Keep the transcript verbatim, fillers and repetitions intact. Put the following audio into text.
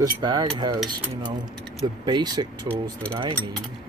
This bag has, you know, the basic tools that I need.